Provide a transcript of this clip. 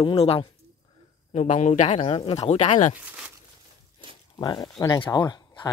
Nuôi bông, nuôi bông nuôi trái là nó thổi trái lên. Mà nó đang sổ nè.